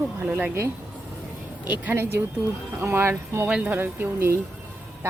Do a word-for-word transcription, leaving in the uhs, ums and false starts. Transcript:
খুব ভালো লাগে। এখানে যেহেতু আমার মোবাইল ধরার কেউ নেই।